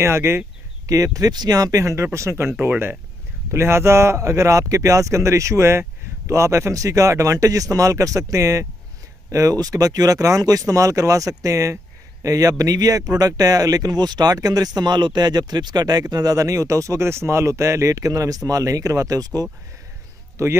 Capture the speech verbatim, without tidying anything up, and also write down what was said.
आगे कि थ्रिप्स यहाँ पे hundred percent controlled है। तो लिहाजा अगर आपके प्याज के अंदर इशू है तो आप F M C का एडवांटेज इस्तेमाल कर सकते हैं, उसके बाद क्यूराक्रान को इस्तेमाल करवा सकते हैं, या बनीविया एक प्रोडक्ट है लेकिन वो स्टार्ट के अंदर इस्तेमाल होता है जब थ्रिप्स का अटैक इतना ज़्यादा नहीं होता उस वक्त इस्तेमाल होता है, लेट के अंदर हम इस्तेमाल नहीं करवाते उसको। तो ये।